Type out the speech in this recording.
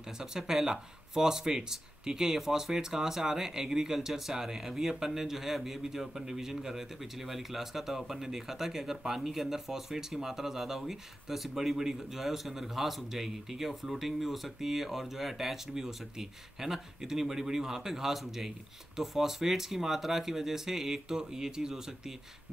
हैं। सबसे पहला फॉस्फेट्स, ठीक है। ये फॉस्फेट्स कहाँ से आ रहे हैं? एग्रीकल्चर से आ रहे हैं। अभी अपन ने जो है अभी अभी जब अपन रिवीजन कर रहे थे पिछले वाली क्लास का, तब अपन ने देखा था कि अगर पानी के अंदर फॉस्फेट्स की मात्रा ज़्यादा होगी तो ऐसी बड़ी बड़ी जो है उसके अंदर घास उग जाएगी, ठीक है। वो फ्लोटिंग भी हो सकती है और जो है अटैच्ड भी हो सकती है, है ना, इतनी बड़ी बड़ी वहाँ पे घास उग जाएगी। तो फॉस्फेट्स की मात्रा की वजह से एक तो ये चीज़ हो सकती है।